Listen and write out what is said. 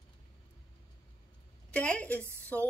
That is so